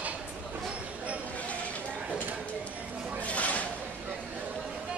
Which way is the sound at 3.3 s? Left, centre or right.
Left.